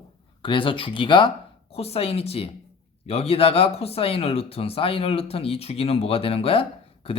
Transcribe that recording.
그래서 주기가 코사인이지. 여기다가 코사인을 넣든 사인을 넣든 이 주기는 뭐가 되는 거야?